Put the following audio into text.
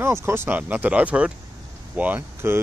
No, of course not. Not that I've heard. Why? Because